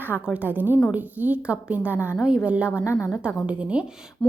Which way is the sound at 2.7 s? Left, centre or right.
Left.